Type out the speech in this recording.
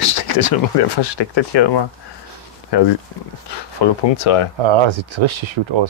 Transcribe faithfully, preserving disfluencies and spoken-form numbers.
Steckt das immer, der versteckt das hier immer. Ja, volle Punktzahl. Ja, sieht richtig gut aus.